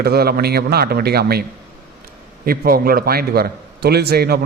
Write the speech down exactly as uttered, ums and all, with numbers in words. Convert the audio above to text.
அதெல்லாம் பண்ணீங்க அப்படின்னா ஆட்டோமேட்டிக்காக அமையும். இப்போ உங்களோட பாயிண்ட்டுக்கு வரேன். தொழில் செய்யணும்.